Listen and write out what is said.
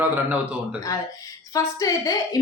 Run అవుతూ ఉంటుంది. First అయితే.